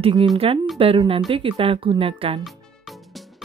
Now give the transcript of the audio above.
Dinginkan, baru nanti kita gunakan.